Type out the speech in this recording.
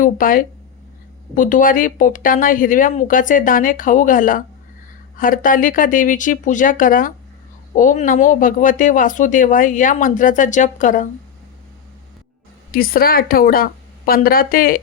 उपाय: बुधवारी पोपटांना हिरव्या मुगाचे दाणे खाऊ घाला. हरतालिका देवीची पूजा करा. ओम नमो भगवते वासुदेवाय या मंत्राचा जप करा. तिसरा आठवडा 15 ते.